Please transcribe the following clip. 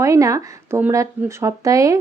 হয় না, তোমরা সপ্তাহে।